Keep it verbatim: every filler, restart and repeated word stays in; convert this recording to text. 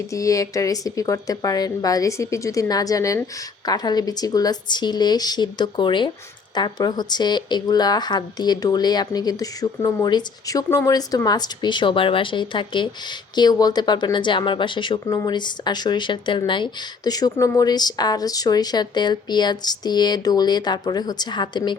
দিয়ে একটা রেসিপি করতে পারেন, বা রেসিপি যদি না জানেন, কাঁঠালের বিচিগুলো ছিলে সিদ্ধ করে তারপর হচ্ছে এগুলা হাত দিয়ে ডলে আপনি কিন্তু শুকনো মরিচ, শুকনো মরিচ তো মাস্ট বি সবার বাসায় থাকে, কেউ বলতে পারবে না যে আমার বাসায় শুকনো মরিচ আর সরিষার তেল নাই। তো শুকনো মরিচ আর সরিষার তেল পেঁয়াজ দিয়ে ডলে তারপরে হচ্ছে হাতে মেখে।